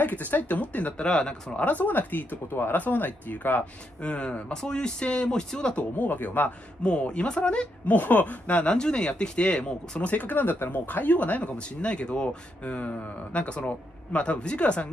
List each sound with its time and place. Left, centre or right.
0.0 s speech: left
0.9 s speech: left
1.7 s speech: left
2.5 s speech: left
2.8 s speech: left
4.0 s speech: left
5.8 s speech: left
6.8 s speech: left
7.8 s speech: left
8.7 s speech: left
11.5 s speech: left
12.6 s speech: left